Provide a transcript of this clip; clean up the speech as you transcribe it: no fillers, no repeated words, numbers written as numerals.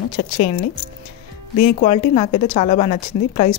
Check చేయండి. దీని quality నాకైతే చాలా బాగా నచ్చింది. ప్రైస్.